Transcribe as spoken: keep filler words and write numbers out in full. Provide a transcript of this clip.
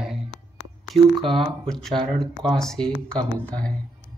है। क्यू का उच्चारण क्वा से कब होता है?